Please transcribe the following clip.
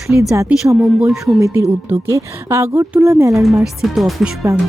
জাতি সমন্বয় সমিতির উদ্যোগে আগরতলা মেলার মাঠস্থিত অফিস।